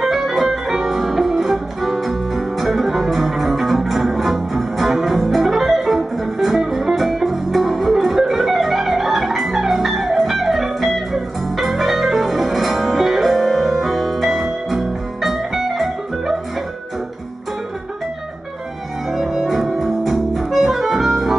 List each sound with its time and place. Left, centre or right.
0.0 s music: centre
19.1 s music: centre